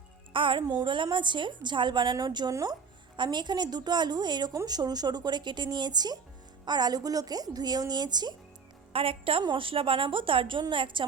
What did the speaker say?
আর মৌরলা মাছের ঝাল বানানোর জন্য আমি এখানে দুটো আলু এইরকম সরু সরু করে কেটে নিয়েছি আর আলুগুলোকে ধুয়েও নিয়েছি। আর একটা মশলা বানাবো, তার জন্য এক চামচ।